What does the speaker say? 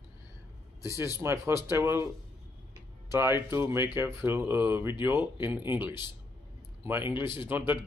This is my first ever try to make a video in English. My English is not that.